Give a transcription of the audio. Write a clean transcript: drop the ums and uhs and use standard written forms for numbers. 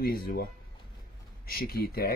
ويهزوها ال chéquier تاعك.